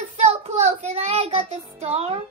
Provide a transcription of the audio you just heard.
So close, and I got the star.